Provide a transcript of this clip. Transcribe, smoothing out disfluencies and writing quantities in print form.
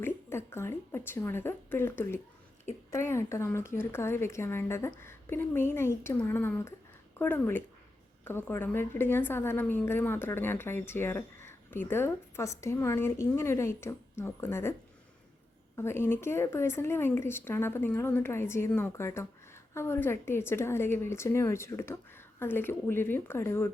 ഉള്ളി, തക്കാളി, പച്ചമുളക്, വെളുത്തുള്ളി, ഇത്രയാണ് കേട്ടോ നമുക്ക് ഈ ഒരു കറി വെക്കാൻ വേണ്ടത്. പിന്നെ മെയിൻ ഐറ്റമാണ് നമുക്ക് കൊടംപുളി. അപ്പോൾ കൊടംപുളി ഇട്ടിട്ട് ഞാൻ സാധാരണ മീൻകറി മാത്രമാണ് ഞാൻ ട്രൈ ചെയ്യാറ്. അപ്പോൾ ഇത് ഫസ്റ്റ് ടൈമാണ് ഞാൻ ഇങ്ങനെ ഒരു ഐറ്റം നോക്കുന്നത്. അപ്പോൾ എനിക്ക് പേഴ്സണലി ഭയങ്കര ഇഷ്ടമാണ്. അപ്പോൾ നിങ്ങളൊന്ന് ട്രൈ ചെയ്ത് നോക്കാം കേട്ടോ. അപ്പോൾ ഒരു ചട്ടി വെച്ചിട്ട് അതിലേക്ക് വെളിച്ചെണ്ണ ഒഴിച്ചു കൊടുത്തു. അതിലേക്ക് ഉലുവയും കടുകും.